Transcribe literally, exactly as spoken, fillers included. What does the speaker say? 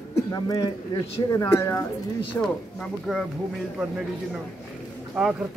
നമ്മെ രക്ഷകനായ ഈശോ നമുക്ക് ഭൂമിയിൽ പറഞ്ഞിരിക്കുന്നു. ആ.